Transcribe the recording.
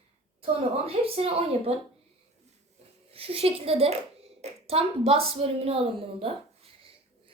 Tonu 10. Hepsini 10 yapın. Şu şekilde de tam bas bölümünü alın bunu da.